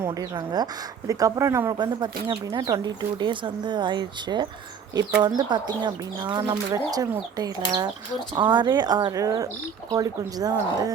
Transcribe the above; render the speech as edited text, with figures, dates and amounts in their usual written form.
மூடிடுறாங்க. இதுக்கப்புறம் நம்மளுக்கு வந்து பார்த்திங்க அப்படின்னா 22 டேஸ் வந்து ஆயிடுச்சு. இப்போ வந்து பார்த்திங்க அப்படின்னா நம்ம வச்ச முட்டையில் 6 6 கோழி குஞ்சு தான் வந்து.